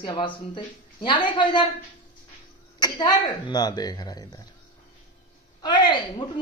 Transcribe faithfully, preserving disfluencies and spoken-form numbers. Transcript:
आवाज सुनते। यहाँ देखो, इधर इधर ना देख रहा इधर। ओए मुट।